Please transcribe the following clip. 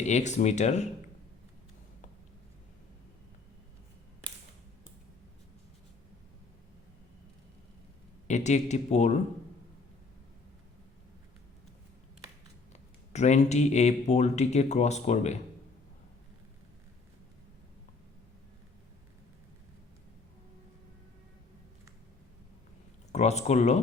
X metre. এটি একটি pole, ট্রেনটি এই পোলটিকে ক্রস করবে। ক্রস করলো।